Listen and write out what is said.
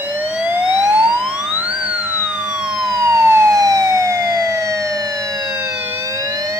(no speech)